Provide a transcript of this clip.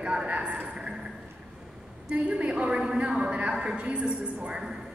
God had asked of her. Now you may already know that after Jesus was born,